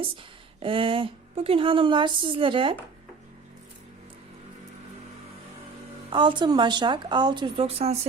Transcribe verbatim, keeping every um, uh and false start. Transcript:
Ee, bugün hanımlar sizlere Altın Başak altı yüz doksan sekiz.